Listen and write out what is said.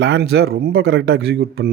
பிளான்ஸை ரொம்ப கரெக்டாக எக்ஸிக்யூட் பண்ண.